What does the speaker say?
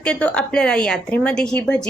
शक्यतो आपल्याला यात्रेमध्ये ही भजी.